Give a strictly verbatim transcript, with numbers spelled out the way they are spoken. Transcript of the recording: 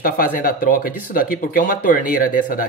Tá fazendo a troca disso daqui, porque é uma torneira dessa daqui.